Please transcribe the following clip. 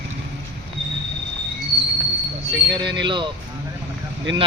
సింగరేణిలో నిన్న.